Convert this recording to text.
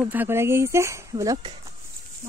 খুব ভাগৰ লাগি আহিছে, ব'লক।